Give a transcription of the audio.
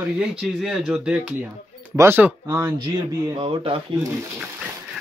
और यही चीजें है जो देख लिया। बस। हाँ, अंजीर भी है। वो टाफी।